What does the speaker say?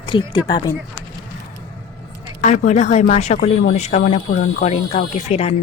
তৃপ্তি পাবেন। আর বলা হয় মা সকলের মনস্কামনা পূরণ করেন, কাউকে ফেরান।